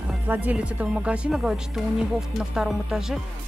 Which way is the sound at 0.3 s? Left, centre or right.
Centre.